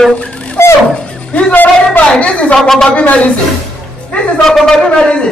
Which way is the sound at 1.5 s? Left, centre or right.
Left.